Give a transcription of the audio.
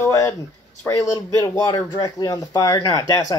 Go ahead and spray a little bit of water directly on the fire. Nah, that's